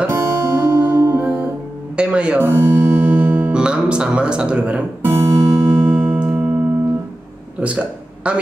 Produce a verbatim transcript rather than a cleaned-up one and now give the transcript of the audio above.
E mayor, enam sama satu udah bareng. Terus ke A.